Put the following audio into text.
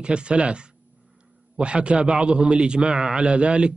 الثلاث. وحكى بعضهم الإجماع على ذلك.